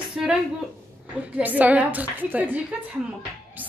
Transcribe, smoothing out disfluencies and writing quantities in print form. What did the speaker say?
السورانغ وتلعبي عليها بالخيط كتجي كتحمق.